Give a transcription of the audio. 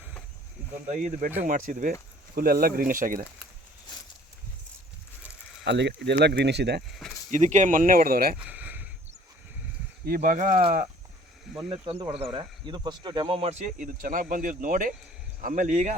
ಇದೊಂದು 5 ಬೆಡ್ಡಿಗೆ ಮಾಡಿಸಿದ್ವಿ. ಫುಲ್ ಎಲ್ಲ ಗ್ರೀನಿಶ್ ಆಗಿದೆ. ಅಲ್ಲಿಗೆ ಇದೆಲ್ಲ ಗ್ರೀನಿಶ್ ಇದೆ. ಇದಕ್ಕೆ ಮೊನ್ನೆ ಹೊಡೆದವ್ರೆ, ಈ ಭಾಗ ಮೊನ್ನೆ ತಂದು ಹೊಡೆದವ್ರೆ. ಇದು ಫಸ್ಟು ಡೆಮೋ ಮಾಡಿಸಿ ಇದು ಚೆನ್ನಾಗಿ ಬಂದಿದ್ದು ನೋಡಿ, ಆಮೇಲೆ ಈಗ.